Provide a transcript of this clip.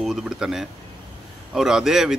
ಊದ್ಬಿಡ್ತಾನೆ. ಅವರು ಅದೇ.